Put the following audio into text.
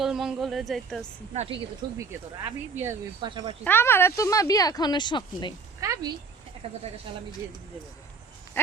মঙ্গলে যাইতাছি। না, ঠিকই তো, ঠকবি কে তোরা? আমি বিয়া পাশাপাশি। আমার এত মা বিয়া খাওয়ানোর শখ নেই। খাবি, 1000 টাকা সালামি দিয়ে দিয়ে দেবো।